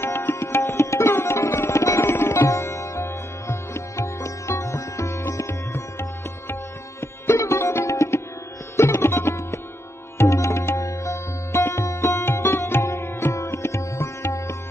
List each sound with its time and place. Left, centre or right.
0.0 s tabla: left
6.5 s sitar: left
8.7 s music: left